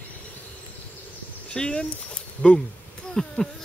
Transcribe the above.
Zie je hem? Boom.